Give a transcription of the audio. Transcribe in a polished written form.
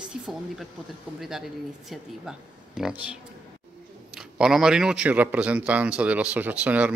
Fondi per poter completare l'iniziativa. Grazie. Paolo Marinucci, in rappresentanza dell'Associazione Armi.